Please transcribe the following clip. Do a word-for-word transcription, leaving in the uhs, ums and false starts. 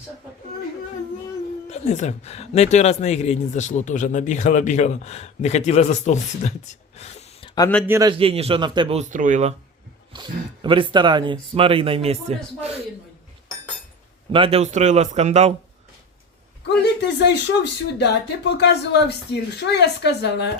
Та не знаю. На той раз на ігрі не зашло тоже, набігала, бігала, не хотіла за стол сідати. А на дні рождения що вона в тебе устроила? В ресторані з Мариною вместе. З Мариною. Надя устроила скандал. Коли ти зайшов сюди, ти показував стіл. Що я сказала?